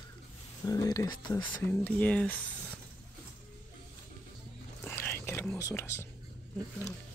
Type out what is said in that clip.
A ver, estas en 10. Ay, qué hermosuras.